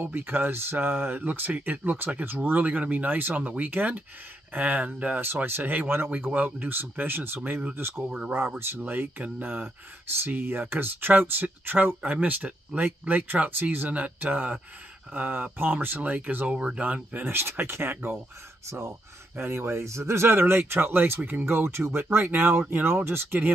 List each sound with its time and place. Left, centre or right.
0.0 s speech: right
7.9 s speech: centre
8.3 s speech: right